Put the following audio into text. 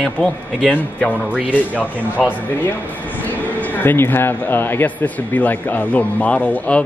Example, again, if y'all want to read it, y'all can pause the video. Then you have, I guess this would be like a little model of